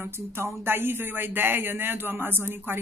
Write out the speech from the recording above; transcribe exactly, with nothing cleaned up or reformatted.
Então, daí veio a ideia, né, do Amazônia em